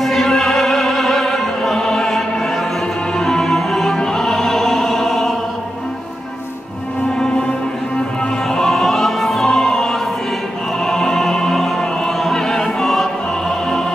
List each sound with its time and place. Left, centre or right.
0.0 s music: centre
8.5 s opera: centre